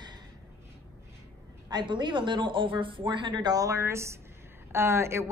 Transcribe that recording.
I believe a little over $400. It